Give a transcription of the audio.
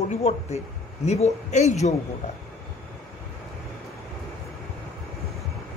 পরিবর্তে নিব এই যৌগটা।